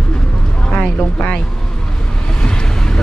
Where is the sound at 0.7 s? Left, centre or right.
Left.